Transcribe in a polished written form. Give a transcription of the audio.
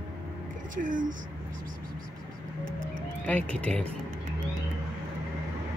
Kittens. Hi, kittens.